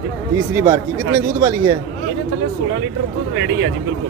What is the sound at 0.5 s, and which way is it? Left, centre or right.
Speech, centre.